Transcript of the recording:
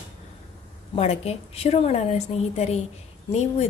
ಮಾಡೋಕ್ಕೆ ಶುರು ಮಾಡೋಣ ಸ್ನೇಹಿತರೆ. ನೀವು.